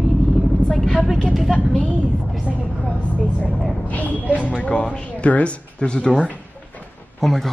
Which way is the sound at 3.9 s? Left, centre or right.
Left.